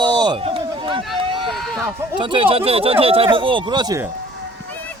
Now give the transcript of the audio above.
천천히 천천히 천천히 잘 보고 그렇지.